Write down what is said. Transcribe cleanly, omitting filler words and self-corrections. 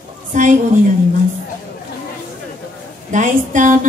最後になります。大スター。